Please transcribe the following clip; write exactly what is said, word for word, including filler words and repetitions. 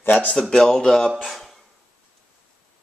That's the build-up.